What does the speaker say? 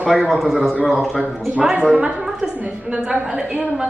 Beigebracht, dass er das immer noch strecken muss. Ich weiß, aber manchmal macht das nicht. Und dann sagen alle Ehrenmann.